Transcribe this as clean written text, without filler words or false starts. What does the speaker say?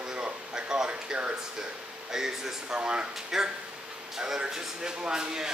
Little, I call it a carrot stick. I use this if I want to. Here, I let her just nibble on the end.